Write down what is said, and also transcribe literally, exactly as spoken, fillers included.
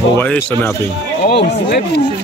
Oh, what is snapping? Oh, slip.